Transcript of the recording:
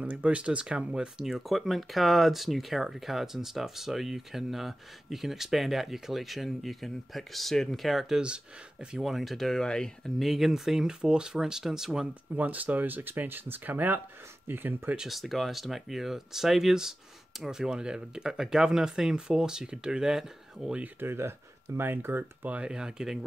And the boosters come with new equipment cards, new character cards and stuff, so you can expand out your collection. You can pick certain characters. If you're wanting to do a Neegan themed force, for instance, once those expansions come out, you can purchase the guys to make your saviors. Or if you wanted to have a governor themed force, you could do that, or you could do the main group by getting